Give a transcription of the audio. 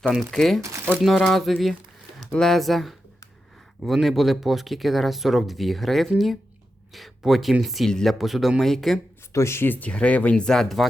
Станки одноразові леза. Вони були по скільки зараз? 42 гривні. Потім сіль для посудомийки 106 гривень за 2.